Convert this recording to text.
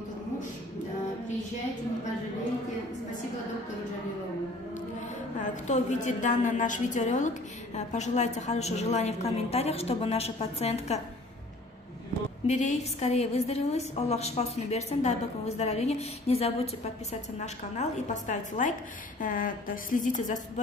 Муж, приезжайте, не пожалеете. Спасибо доктору Джалилову. Кто видит данный наш видеоролик, пожелайте хорошего желания в комментариях, чтобы наша пациентка Береев скорее выздоровелась. Alloh shifosini bersin, дай Бог вам выздоровления. Не забудьте подписаться на наш канал и поставить лайк. Следите за судьбой.